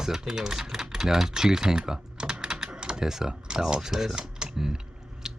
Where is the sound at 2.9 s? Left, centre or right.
Centre.